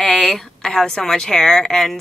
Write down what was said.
A, I have so much hair, and